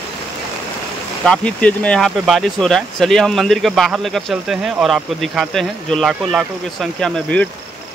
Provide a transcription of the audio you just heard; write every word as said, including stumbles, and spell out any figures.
काफ़ी तेज में यहाँ पे बारिश हो रहा है। चलिए हम मंदिर के बाहर लेकर चलते हैं और आपको दिखाते हैं जो लाखों लाखों की संख्या में भीड़।